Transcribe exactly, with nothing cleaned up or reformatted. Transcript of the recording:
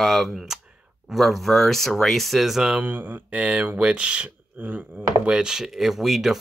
Um, reverse racism, in which, which if we